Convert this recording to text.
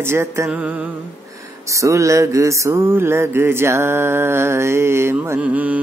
जतन, सुलग सुलग जाए मन।